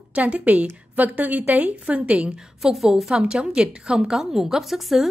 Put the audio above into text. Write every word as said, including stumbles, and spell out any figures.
trang thiết bị, vật tư y tế, phương tiện phục vụ phòng chống dịch không có nguồn gốc xuất xứ.